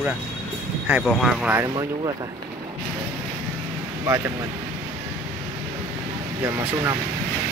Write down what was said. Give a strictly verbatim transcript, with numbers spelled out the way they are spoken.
Ra hai vò hoa còn lại nó mới nhú ra thôi. ba trăm nghìn. Giờ mã số năm.